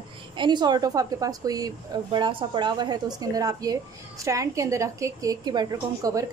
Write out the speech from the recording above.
Any sort of आपके पास कोई बड़ा सा पड़ा हुआ है तो उसके अंदर आप ये स्टैंड के अंदर रख के केक के बैटर को हम कवर।